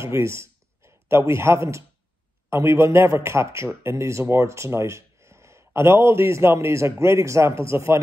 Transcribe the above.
Categories that we haven't and we will never capture in these awards tonight. And all these nominees are great examples of finding